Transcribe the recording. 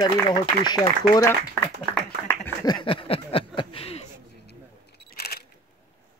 Cesarino colpisce ancora.